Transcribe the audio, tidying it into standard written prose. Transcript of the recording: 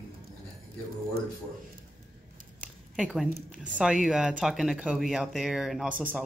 And get rewarded for it. Hey, Quinn. Saw you talking to Kobe out there and also saw